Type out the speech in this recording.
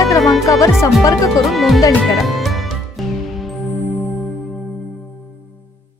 क्रमांकावर संपर्क करून नोंदणी करा.